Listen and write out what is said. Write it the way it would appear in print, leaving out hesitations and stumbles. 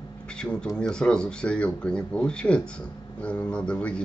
Почему-то у меня сразу вся елка не получается. Наверное, надо выделить.